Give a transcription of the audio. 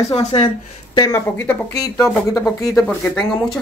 Eso va a ser tema poquito a poquito, poquito a poquito, porque tengo muchas